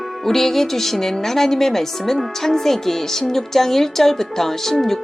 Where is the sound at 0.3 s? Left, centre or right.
Centre.